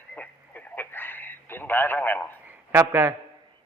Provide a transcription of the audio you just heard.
เป็นได้ทั้งนั้น ครับก็